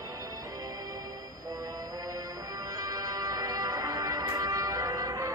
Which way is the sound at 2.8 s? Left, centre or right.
Right.